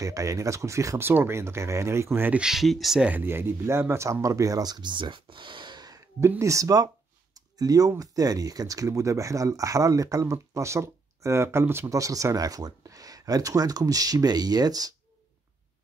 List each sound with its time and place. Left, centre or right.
0.0 s speech: right
1.0 s speech: right
2.3 s speech: centre
3.2 s speech: right
3.9 s speech: right
5.6 s a sound: right
6.2 s speech: right
11.9 s speech: right